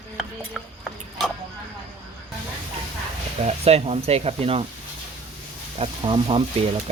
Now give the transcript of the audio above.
ก็ใส่หอมใส่ครับพี่น้อง ผักหอมหอมเปรย์แล้วก็